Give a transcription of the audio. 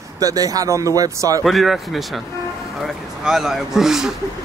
That they had on the website. What do you reckon, Ishan? I reckon it's a highlighter, bro.